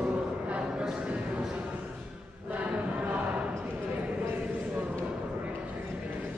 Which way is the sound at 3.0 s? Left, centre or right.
Right.